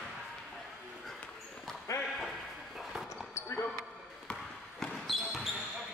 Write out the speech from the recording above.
Hey! Here we go.